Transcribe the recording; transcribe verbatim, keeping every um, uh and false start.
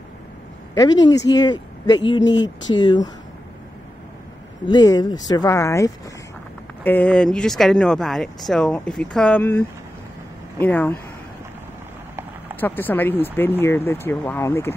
Everything is here that you need to live, survive, and you just gotta know about it. So if you come, you know, talk to somebody who's been here, lived here a while, and they can